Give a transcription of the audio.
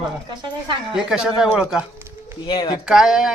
हे कशाचं आहे ओळखा. हे काय आहे?